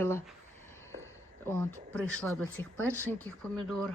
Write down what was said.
От, прийшла до цих першеньких помідор.